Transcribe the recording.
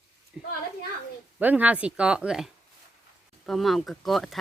ก็แล้วพี่น้องนี่ เบิ้งเฮาสิเกาะเอ้ย ป้าเมาก็เกาะ